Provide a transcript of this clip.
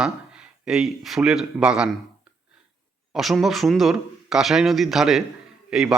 এই ফুলের বাগান। অসম্ভব সুন্দর কাঁসাই নদীর ধারে এই।